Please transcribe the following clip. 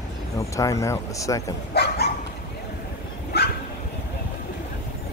I'll time out in a second.